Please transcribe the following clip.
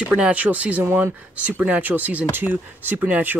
Supernatural Season 1, Supernatural Season 2, Supernatural.